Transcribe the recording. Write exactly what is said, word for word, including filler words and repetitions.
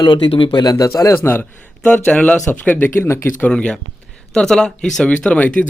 चॅनलवरती तुम्ही पहिल्यांदाच आले असणार तर चॅनलला सबस्क्राईब देखील नक्कीच करून घ्या. तर चला, ही सविस्तर माहिती.